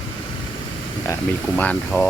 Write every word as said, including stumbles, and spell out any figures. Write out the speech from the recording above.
อ่ามีกุมารทอง